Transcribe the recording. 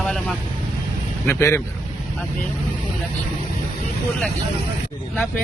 కావాలి మాకు. నీ పేరేం పేరు? నా పేరు పుల్కూరు లక్ష్మి. పుల్కూరు లక్ష్మి నా పేరు.